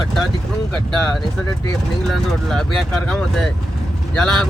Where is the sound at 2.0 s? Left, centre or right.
Centre.